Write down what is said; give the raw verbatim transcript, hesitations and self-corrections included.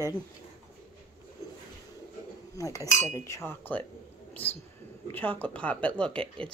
Like I said, a chocolate chocolate pot, but look, it, it's